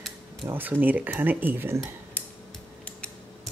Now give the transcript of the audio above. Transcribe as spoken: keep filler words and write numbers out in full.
We also need it kinda even.